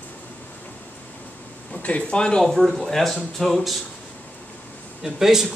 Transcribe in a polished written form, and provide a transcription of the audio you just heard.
Okay, find all vertical asymptotes. And basically,